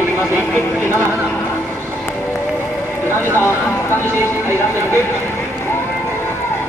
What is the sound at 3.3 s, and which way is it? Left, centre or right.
Vehicle, left.